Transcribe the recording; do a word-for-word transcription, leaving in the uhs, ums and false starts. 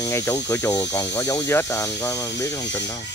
Ngay chỗ cửa chùa còn có dấu vết, anh có biết cái thông tin đó không?